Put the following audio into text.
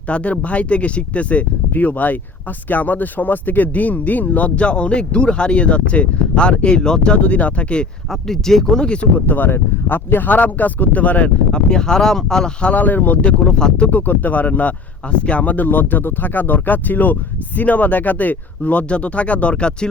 তাদের ভাই থেকে শিখতেছে। প্রিয় ভাই, আজকে আমাদের সমাজ থেকে দিন দিন লজ্জা অনেক দূর হারিয়ে যাচ্ছে। আর এই লজ্জা যদি না থাকে, আপনি যে কোনো কিছু করতে পারেন, আপনি হারাম কাজ করতে পারেন, আপনি হারাম আল হালালের মধ্যে কোনো পার্থক্য করতে পারেন না। আজকে আমাদের লজ্জা তো থাকা দরকার ছিল সিনেমা দেখাতে, লজ্জা তো থাকা দরকার ছিল।